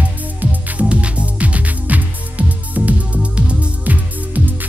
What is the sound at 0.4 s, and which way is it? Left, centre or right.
Music, right.